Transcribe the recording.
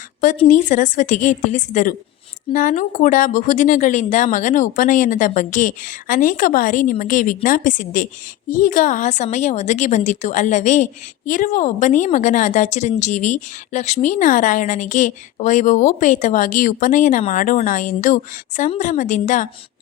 ಪತ್ನಿ ಸರಸ್ವತಿಗೆ ತಿಳಿಸಿದರು. ನಾನೂ ಕೂಡ ಬಹುದಿನಗಳಿಂದ ಮಗನ ಉಪನಯನದ ಬಗ್ಗೆ ಅನೇಕ ಬಾರಿ ನಿಮಗೆ ವಿಜ್ಞಾಪಿಸಿದ್ದೆ. ಈಗ ಆ ಸಮಯ ಒದಗಿ ಬಂದಿತು ಅಲ್ಲವೇ? ಇರುವ ಒಬ್ಬನೇ ಮಗನಾದ ಚಿರಂಜೀವಿ ಲಕ್ಷ್ಮೀನಾರಾಯಣನಿಗೆ ವೈಭವೋಪೇತವಾಗಿ ಉಪನಯನ ಮಾಡೋಣ ಎಂದು ಸಂಭ್ರಮದಿಂದ.